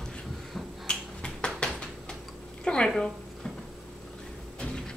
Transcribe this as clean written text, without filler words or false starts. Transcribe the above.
Tomato.